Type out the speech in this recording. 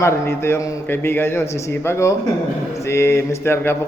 Dito yung kaibigan nyo, si Sipag oh. Si Mr. Gapo.